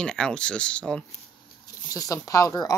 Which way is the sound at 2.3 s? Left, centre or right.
Left.